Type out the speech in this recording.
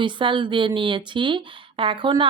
Whistle দিয়ে নিয়েছি। এখন।